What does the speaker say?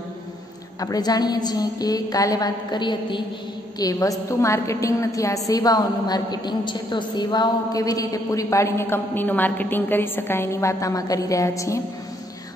આપણે જાણીએ છીએ કે કાલે વાત કરી હતી કે વસ્તુ માર્કેટિંગ નથી, આ સેવાઓનું માર્કેટિંગ છે. તો સેવાઓ કેવી રીતે પૂરી પાડીને કંપનીનું માર્કેટિંગ કરી શકાય એની વાત આમાં કરી રહ્યા છીએ.